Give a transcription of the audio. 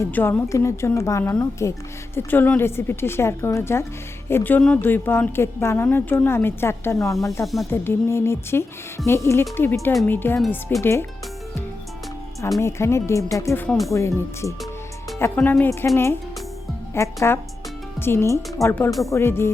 জন্মদিনের জন্য বানানো কেক। তো চলুন রেসিপিটি শেয়ার করা যাক। এর জন্য 2 পাউন্ড কেক বানানোর জন্য আমি 4টা নর্মাল তাপমাত্রায় ডিম নিয়ে নিচ্ছি। নিয়ে electric bitter medium স্পিডে আমি এখানে ডিমটাকে ফোম করে নিচ্ছি। এখন আমি এখানে 1 কাপ চিনি অল্প অল্প করে দিয়ে